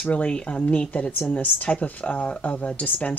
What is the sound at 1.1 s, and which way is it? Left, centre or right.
Speech, left.